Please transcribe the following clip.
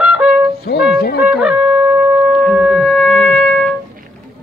Сом, сом, ака.